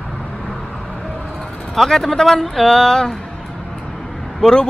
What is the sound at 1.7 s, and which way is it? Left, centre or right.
Speech, centre.